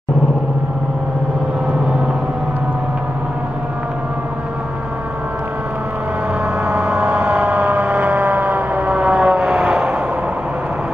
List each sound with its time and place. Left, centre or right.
6.6 s gong: right